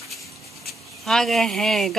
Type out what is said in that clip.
आ गए हैं।